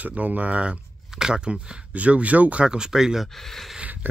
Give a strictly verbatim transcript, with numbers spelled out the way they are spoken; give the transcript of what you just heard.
Dan uh, ga ik hem sowieso ga ik hem spelen.